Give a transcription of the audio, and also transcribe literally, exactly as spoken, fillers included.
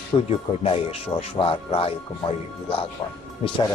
Tudjuk, hogy nehéz sors vár rájuk a mai világban. Mi